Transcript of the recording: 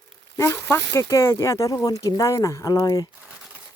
เนี่ย ฟักแก่ๆ เจ้าทุกคน กิ๋นได้นะ อร่อย